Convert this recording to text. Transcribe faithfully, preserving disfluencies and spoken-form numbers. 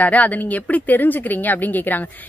அதை நீங்க எப்படி தெரிஞ்சுக்கிறீங்க அப்படின்னு கேக்குறாங்க.